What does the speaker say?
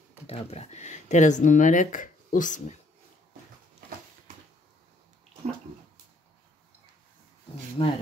Dobra. Teraz numerek 8. Numerek.